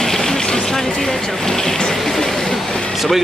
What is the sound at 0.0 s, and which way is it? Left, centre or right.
Vehicle, centre.